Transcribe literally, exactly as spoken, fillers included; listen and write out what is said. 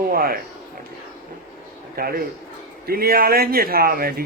သွားတယ်ဒါလေးဒီနေရာလဲညှစ်ထားရမယ်ဒီ။